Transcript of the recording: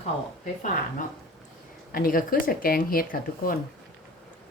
ข้าวไฟฟ้าเนาะ อันนี้ก็คือจะแกงเห็ดค่ะทุกคน